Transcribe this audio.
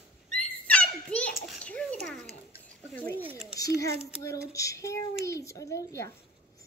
Give me that. Okay, wait. She has little cherries. Are those? Yeah.